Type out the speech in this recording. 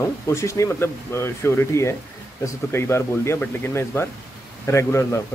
हूँ। कोशिश नहीं, मतलब श्योरिटी है, वैसे तो कई बार बोल दिया, बट लेकिन मैं इस बार रेगुलर।